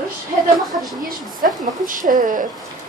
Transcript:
هذا ما خرجليش بزاف، ما كنتش.